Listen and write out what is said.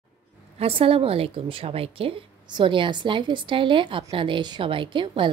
আসসালামু আলাইকুম সবাইকে, সোনিয়াস লাইফস্টাইলে আপনাদের সবাইকে।